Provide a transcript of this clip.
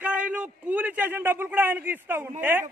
కాయలు కూలి చేసిన డబ్బులు కూడా ఆయనకు ఇస్తా ఉంటే.